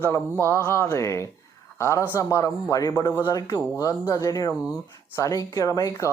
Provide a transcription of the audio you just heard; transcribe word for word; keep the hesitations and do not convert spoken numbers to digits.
ஆகாது. அரச மரம் வழிபடுவதற்கு உகந்ததெனினும் சனிக்கிழமை.